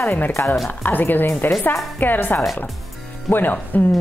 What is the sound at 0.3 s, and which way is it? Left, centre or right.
Speech, left.